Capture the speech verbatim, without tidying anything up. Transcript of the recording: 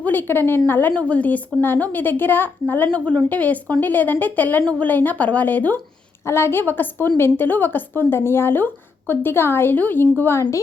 నువ్వులు ఇక్కడ నేను నల్ల నువ్వులు తీసుకున్నాను. మీ దగ్గర నల్ల నువ్వులు ఉంటే వేసుకోండి, లేదంటే తెల్ల నువ్వులైనా పర్వాలేదు. అలాగే ఒక స్పూన్ మెంతులు, ఒక స్పూన్ ధనియాలు, కొద్దిగా ఆయిలు, ఇంగువ అండి.